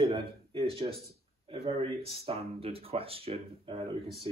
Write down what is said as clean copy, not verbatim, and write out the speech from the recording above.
Here then is just a very standard question that we can see.